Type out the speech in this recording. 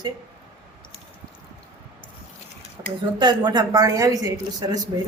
છે. આપણે જોતા જ મોઢામાં પાણી આવી જાય એટલું સરસ બન્યું.